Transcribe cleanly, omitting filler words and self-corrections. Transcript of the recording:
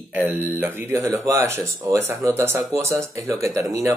Los lirios de los valles o esas notas acuosas es lo que termina